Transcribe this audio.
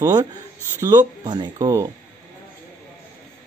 Slope भनेको।